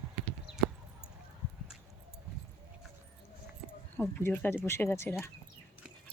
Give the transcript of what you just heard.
ও পুজোর কাজে বসে গেছে এরা।